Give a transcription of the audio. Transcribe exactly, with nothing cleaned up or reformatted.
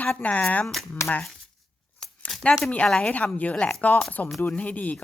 ธาตุน้ำมา น่าจะมีอะไรให้ทำเยอะแหละก็สมดุลให้ดี